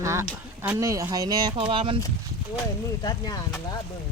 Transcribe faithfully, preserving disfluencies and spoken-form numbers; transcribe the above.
หาอันนี้ให้แน่เพราะว่ามัน โอ้ยมือตัดหญ้านั่นละเบิ่ง